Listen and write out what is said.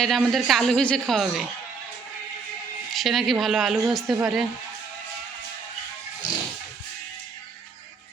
এটা আমাদেরকে আলু ভেজে খাওয়াবে, সে নাকি ভালো আলু ভাজতে পারে।